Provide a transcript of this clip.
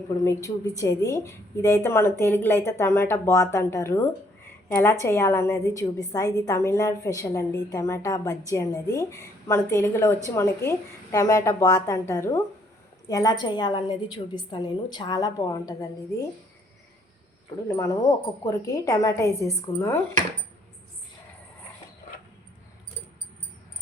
ఇప్పుడు మీకు చూపించేది ఇదైతే మన తెలుగులో అయితే టమాటా బాత్ అంటారు. ఎలా చేయాలనేది చూపిస్తా. ఇది తమిళనాడు స్పెషల్ అండి. టమాటా బజ్జీ అనేది మన తెలుగులో వచ్చి మనకి టమాటా బాత్ అంటారు. ఎలా చేయాలనేది చూపిస్తాను నేను. చాలా బాగుంటుందండి ఇది. ఇప్పుడు మనము ఒక్కొక్కరికి టమాటా వేసేసుకుందాం.